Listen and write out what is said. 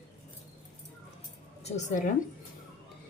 చూసారా?